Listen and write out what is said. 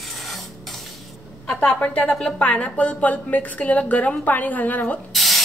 आता आपण त्यात आपलं pineapple pulp mix केलेलं गरम पाणी घालणार आहोत.